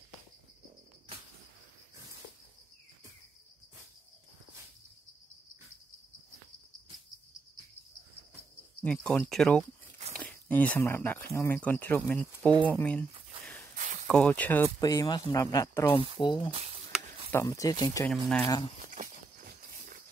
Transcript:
នេះកូនជ្រូកនេះសម្រាប់ដាក់ខ្ញុំមានកូនជ្រូកមានពូមានគោឈើពីរមកសម្រាប់ដាក់ទ្រមពូតមកទៀតយើងចេញដំណើរ។